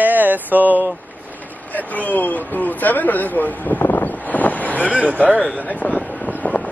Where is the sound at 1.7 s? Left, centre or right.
Left.